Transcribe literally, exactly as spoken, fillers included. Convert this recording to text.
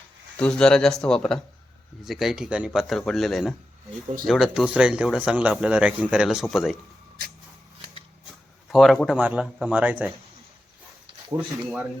तूस जरा जास्त वापरा. हे जे काही ठिकाणी पातळ पडलेलं आहे ना, जेवढं तूस राहील तेवढं चांगलं आपल्याला रॅकिंग करायला सोपं जाईल. फवारा कुठं मारला का मारायचा आहे? कुर्सी मारली.